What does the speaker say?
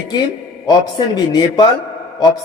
Sikkim, option B Nepal, option